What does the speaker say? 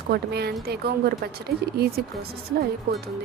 కోటమే అంతే, గోంగూర పచ్చడి ఈజీ ప్రాసెస్లో అయిపోతుంది.